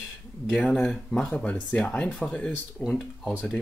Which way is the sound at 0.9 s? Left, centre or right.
Centre.